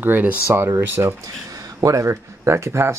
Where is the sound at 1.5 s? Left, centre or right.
Right.